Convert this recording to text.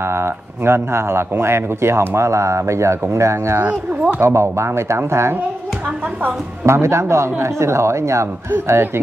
Ngân ha, là cũng em của chị Hồng á, là bây giờ cũng đang có bầu 38 tháng. 38 tuần. 38 tuần, xin lỗi nhầm. Chị.